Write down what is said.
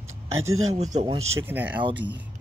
I did that with the orange chicken at Aldi.